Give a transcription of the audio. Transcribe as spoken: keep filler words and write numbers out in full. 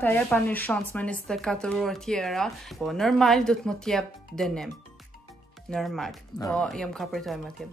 Ta jepa një shans me njëzet e katër orë tjera, po normal do të më t'jep dënim. Normal, po jam ka përtoj më t'jep.